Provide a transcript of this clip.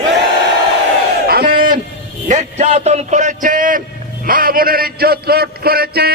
নির্যাতন করেছে, মা বোনের ইজ্জত লুট করেছে।